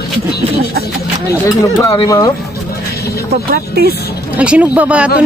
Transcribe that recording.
Ay, sinugba ari mo. Pag-practice. Ang sinugba ba ato?